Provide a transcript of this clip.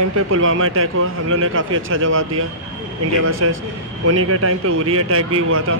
Time पे Pulwama attack हुआ, हम लोगों ने काफ़ी अच्छा जवाब दिया इंडिया वर्सेस। उन्हीं के टाइम पे उरी अटैक भी हुआ था।